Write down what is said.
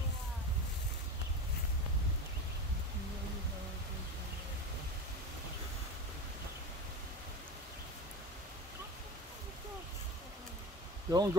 Don't go.